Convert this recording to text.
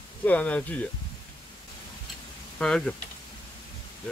这样的季节，还是。